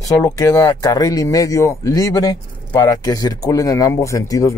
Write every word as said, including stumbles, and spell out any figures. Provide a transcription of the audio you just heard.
Solo queda carril y medio libre para que circulen en ambos sentidos.